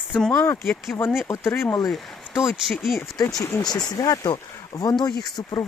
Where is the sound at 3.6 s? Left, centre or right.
Left.